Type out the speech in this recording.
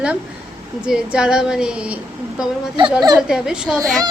যে যারা মানে বাবার মাথায় জল ঢালতে হবে সব এক।